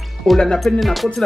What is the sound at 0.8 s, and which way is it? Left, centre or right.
Music, centre.